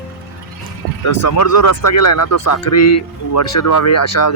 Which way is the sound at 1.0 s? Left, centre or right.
Left.